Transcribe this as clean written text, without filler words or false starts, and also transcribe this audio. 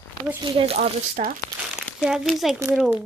I'm gonna show you guys all the stuff. So I have these like little